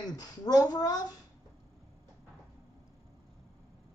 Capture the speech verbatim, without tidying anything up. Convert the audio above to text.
Provorov.